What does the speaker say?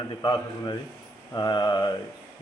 Process ఉన్నది.